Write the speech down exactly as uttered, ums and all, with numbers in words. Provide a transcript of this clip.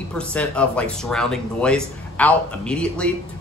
percent of like surrounding noise out immediately.